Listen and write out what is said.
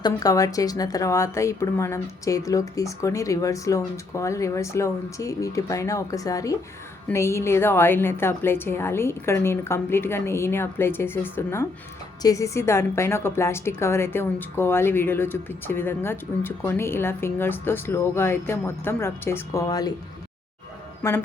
మొత్తం కవర్ చేసిన తర్వాత ఇప్పుడు మనం చేతిలోకి తీసుకొని రివర్స్లో ఉంచుకోవాలి. రివర్స్లో ఉంచి వీటిపైన ఒకసారి నెయ్యి లేదా ఆయిల్ని అయితే అప్లై చేయాలి. ఇక్కడ నేను కంప్లీట్గా నెయ్యిని అప్లై చేసేస్తున్నా. చేసేసి దానిపైన ఒక ప్లాస్టిక్ కవర్ అయితే ఉంచుకోవాలి. వీడియోలో చూపించే విధంగా ఉంచుకొని ఇలా ఫింగర్స్తో స్లోగా అయితే మొత్తం రబ్ చేసుకోవాలి. మనం.